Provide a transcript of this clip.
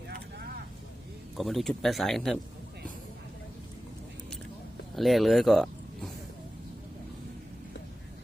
ก็มาดูชุดปลายสายกันครับ อันแรกเลยก็